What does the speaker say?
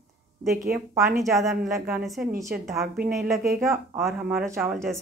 देखिए पानी ज़्यादा लगाने से नीचे दाग भी नहीं लगेगा और हमारा चावल जैसा।